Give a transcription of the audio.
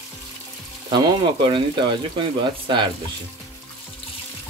تمام ماکارونی توجه کنید باید سرد بشه.